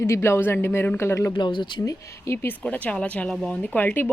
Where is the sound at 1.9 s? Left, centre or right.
Left.